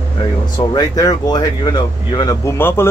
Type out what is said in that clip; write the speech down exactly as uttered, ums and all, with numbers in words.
There you go. So right there, go ahead. You're gonna you're gonna boom up a little.